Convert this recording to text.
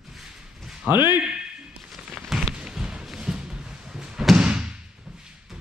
始め。